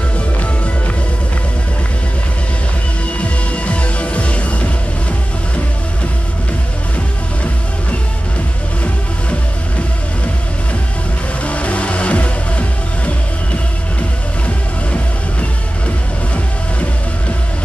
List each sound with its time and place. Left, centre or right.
3.2 s music: left
11.4 s music: left